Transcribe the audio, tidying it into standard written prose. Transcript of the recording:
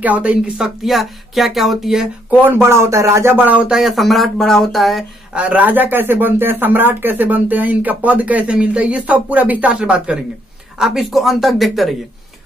क्या होता है, इनकी शक्तियां क्या क्या होती है, कौन बड़ा होता है, राजा बड़ा होता है या सम्राट बड़ा होता है, राजा कैसे बनते हैं, सम्राट कैसे बनते हैं, इनका पद कैसे मिलता है, ये सब पूरा विस्तार से बात करेंगे। आप इसको अंत तक देखते रहिए।